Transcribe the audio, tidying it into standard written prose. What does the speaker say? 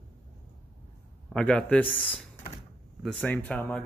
I got this the same time I